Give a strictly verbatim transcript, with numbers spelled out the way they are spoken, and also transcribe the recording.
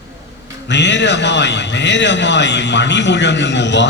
നേരമായി നേരമായി മണിമുഴങ്ങുവാ.